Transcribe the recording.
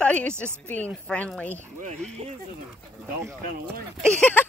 Thought he was just being friendly. Well, he is in a dog kind of way.